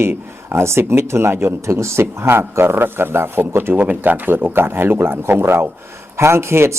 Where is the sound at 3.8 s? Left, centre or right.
Right.